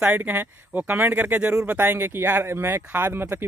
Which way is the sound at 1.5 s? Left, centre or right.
Centre.